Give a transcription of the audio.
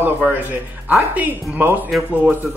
Version. I think most influencers